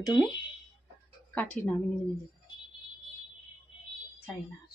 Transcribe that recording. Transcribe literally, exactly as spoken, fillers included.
তুমি? কাটি না, আমি নিজে নিজে চাই না।